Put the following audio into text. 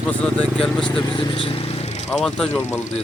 Denk gelmesi de bizim için avantaj olmalı diye.